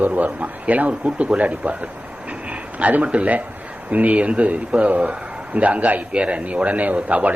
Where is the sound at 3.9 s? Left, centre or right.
Right.